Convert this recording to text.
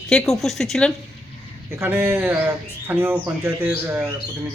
কে কে উপস্থিত ছিলেন? এখানে স্থানীয় পঞ্চায়েতের প্রতিনিধি।